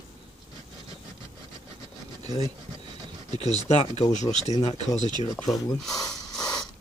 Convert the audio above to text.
Okay, because that goes rusty and that causes you a problem.